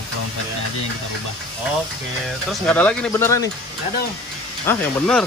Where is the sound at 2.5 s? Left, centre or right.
Centre.